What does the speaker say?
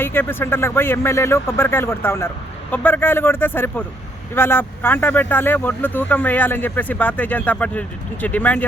IKP సెంటర్లకు పోయి ఎమ్మెల్యేలు కొబ్బరికాయలు కొడతా ఉన్నారు. కొబ్బరికాయలు కొడితే సరిపోదు, ఇవాళ కాంటా పెట్టాలి, ఒడ్లు తూకం వేయాలని చెప్పేసి భారతీయ జనతా పార్టీ నుంచి డిమాండ్.